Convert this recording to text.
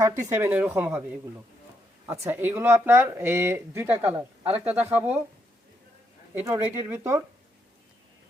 37 এরকম হবে এগুলো। আচ্ছা, এগুলো আপনার দুইটা কালার। আরেকটা দেখাবো, এটা রেটের ভিতর।